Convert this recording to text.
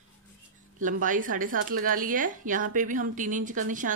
लंबाई 7.5 लगा ली है। यहाँ पे भी हम 3 इंच का निशान।